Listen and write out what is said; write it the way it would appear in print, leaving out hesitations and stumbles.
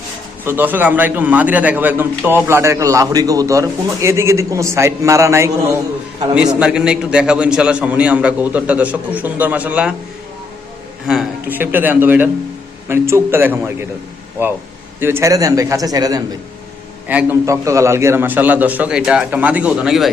তো দর্শক, আমরা একটু মাদিরা দেখাবো, একদম টপ লাটের একটা লাহোরি কবুতর, কোনো এদিক এদিক কোনো সাইড মারা নাই, কোনো মিস মার্কেট নেই। একটু দেখাবো ইনশাল্লাহ সমনি আমরা কবুতরটা। দর্শক, খুব সুন্দর মাশাল্লাহ। হ্যাঁ, একটু শেপটা দেন তো ভাই এটার, মানে চোখটা দেখাবো আর কি এটার। ওয়াও, জি ভাই, ছেড়ে দেন ভাই, খাঁচা ছেড়ে দেন ভাই। একদম টকটকা লাল গিয়ার মাশাল্লাহ। দর্শক, এটা একটা মাদি কবুতর নাকি ভাই?